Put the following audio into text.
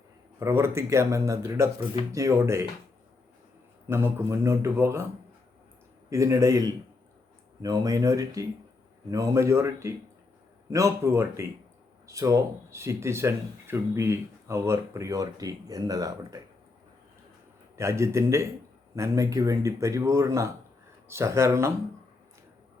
പ്രവർത്തിക്കാമെന്ന ദൃഢപ്രതിജ്ഞയോടെ നമുക്ക് മുന്നോട്ട് പോകാം. ഇതിനിടയിൽ no minority, no majority, no poverty, so citizen should be our priority എന്നതാവട്ടെ. രാജ്യത്തിന്റെ നന്മയ്ക്ക് വേണ്ടി പരിപൂർണ സഹകരണം.